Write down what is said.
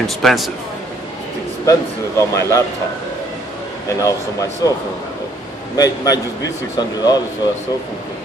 Expensive. It's expensive on my laptop and also my cell phone. It might just be $600 for a cell phone.